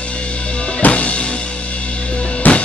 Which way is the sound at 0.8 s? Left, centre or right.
Left.